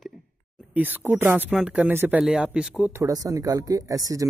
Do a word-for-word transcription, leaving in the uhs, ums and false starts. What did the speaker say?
इसको ट्रांसप्लांट करने से पहले आप इसको थोड़ा सा निकाल के ऐसे।